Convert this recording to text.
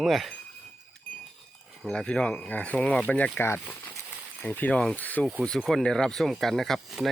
เมื่อ แล้วพี่น้องส่งมอบบรรยากาศ ให้พี่น้องสู่ขุสุคนได้รับชมกันนะครับใน